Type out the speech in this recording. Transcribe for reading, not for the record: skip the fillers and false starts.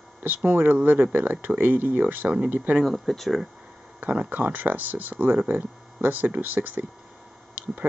Just move it a little bit, like to 80 or 70, depending on the picture. Kind of contrasts a little bit. Let's say do 60. And press.